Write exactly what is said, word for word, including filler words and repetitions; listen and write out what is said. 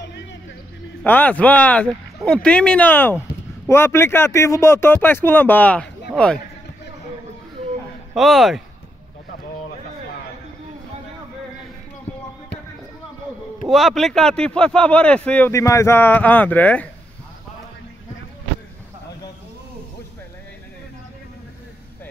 As vazas. Um time não. O aplicativo botou pra esculambar. Olha. Olha. O aplicativo foi favoreceu demais a, a André.